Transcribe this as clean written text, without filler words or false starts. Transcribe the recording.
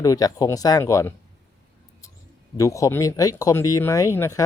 ดูจากโครงสร้างก่อน ดูคมมีดเอ้ยคมดีไหมนะครั